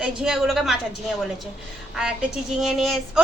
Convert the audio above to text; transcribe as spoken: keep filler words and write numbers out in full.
এই ঝিঙেগুলোকে মাচার ঝিঙে বলেছে। আর একটা চিচিঙে নিয়ে।